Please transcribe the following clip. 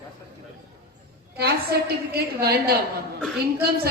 Caste certificate வேண்டாமா? Income.